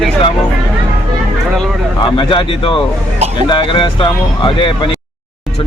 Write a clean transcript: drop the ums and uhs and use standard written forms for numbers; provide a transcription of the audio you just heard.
చేస్తాము. ఆ మెజార్టీతో జెండా ఎగరేస్తాము. అదే పని.